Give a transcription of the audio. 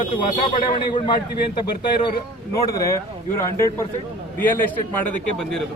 ಇವತ್ತು ಹೊಸ ಬಡಾವಣೆಗಳು ಮಾಡ್ತೀವಿ ಅಂತ ಬರ್ತಾ ಇರೋರು ನೋಡಿದ್ರೆ ಇವರು 100% ರಿಯಲ್ ಎಸ್ಟೇಟ್ ಮಾಡೋದಕ್ಕೆ ಬಂದಿರೋದು.